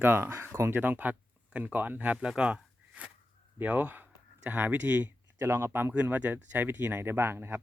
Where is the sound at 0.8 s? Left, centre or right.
Right.